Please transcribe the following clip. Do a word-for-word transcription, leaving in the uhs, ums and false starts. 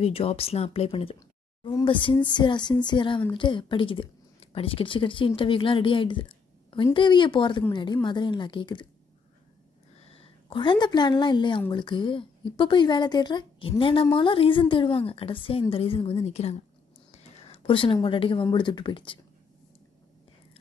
ஜாப்ஸ்லாம் apply பண்ணுது. ரொம்ப சின்சியராக சின்சியராக வந்துட்டு படிக்குது. படிச்சு கிடிச்சு கிடிச்சு இன்டர்வியூக்கெலாம் ரெடி ஆகிடுது. இன்டர்வியூ போகிறதுக்கு முன்னாடி மதர் இன்லா கேட்குது, குழந்தை பிளான்லாம் இல்லையா உங்களுக்கு, இப்போ போய் வேலை தேடுற? என்னென்னமாலாம் ரீசன் தேடுவாங்க. கடைசியாக இந்த ரீசனுக்கு வந்து நிற்கிறாங்க. புருஷனுக்கு பொண்டாட்டிக்கு வம்புடுத்துட்டு போயிடுச்சு.